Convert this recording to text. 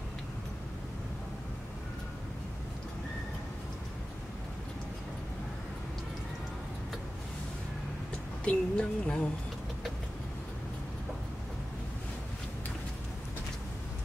Ting nang nang.